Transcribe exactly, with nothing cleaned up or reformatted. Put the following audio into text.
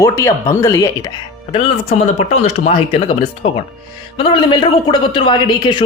ಕೋಟಿಯ ಬಂಗಲೆಯೇ ಇದೆ. ಅದೆಲ್ಲದಕ್ಕೆ ಸಂಬಂಧಪಟ್ಟ ಒಂದಷ್ಟು ಮಾಹಿತಿಯನ್ನು ಗಮನಿಸ್ತಾ ಹೋಗೋಣ. ಮೊದಲು ನಿಮ್ಮೆಲ್ಲರಿಗೂ ಕೂಡ ಗೊತ್ತಿರುವ ಹಾಗೆ ಡಿ ಕೆ.